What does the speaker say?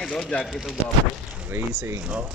Ito, jacket ito, gwapo. Racing. Oh.